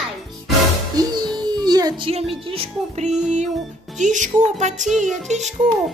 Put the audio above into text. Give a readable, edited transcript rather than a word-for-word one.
Ih, a tia me descobriu. Desculpa, tia, desculpa.